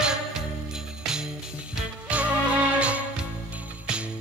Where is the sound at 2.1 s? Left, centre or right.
Right.